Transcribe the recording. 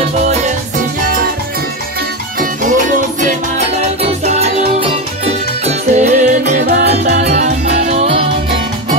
Voy a enseñar cómo se mata el gusano, se levanta la mano.